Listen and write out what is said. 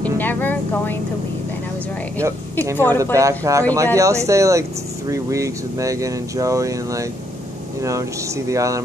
You're never going to leave, and I was right. Yep. Came here with a backpack. I'm like, yeah, I'll stay like 3 weeks with Megan and Joey and like, you know, just see the island.